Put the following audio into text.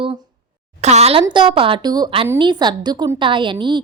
కాలంతో పాటు అన్నీ సర్దుకుంటాయని.